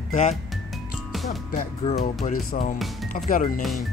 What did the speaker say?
It's not Batgirl, but it's, I've got her name.